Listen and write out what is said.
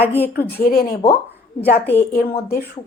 আগে একটু ঝেড়ে নেব যাতে এর মধ্যে।